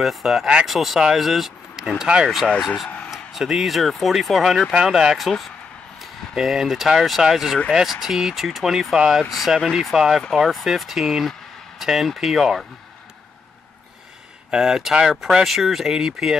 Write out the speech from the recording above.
With axle sizes and tire sizes. So these are 4,400 pound axles, and the tire sizes are ST 225 75 R15 10 PR. Tire pressures 80